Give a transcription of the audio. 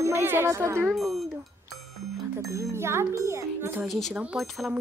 Mas ela tá dormindo. Ela tá dormindo. Então a gente não pode falar muito.